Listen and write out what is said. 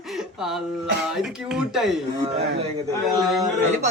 അല്ല, ഇത് ക്യൂട്ടായി. അതില്.